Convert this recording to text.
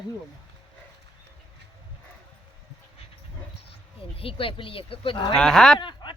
એ નહીં કોઈ પેલી એક કોઈ હા હા.